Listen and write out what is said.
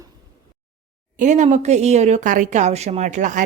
ഇനി നമുക്ക് ഈ ഒരു കറിക്ക് ആവശ്യമായിട്ടുള്ള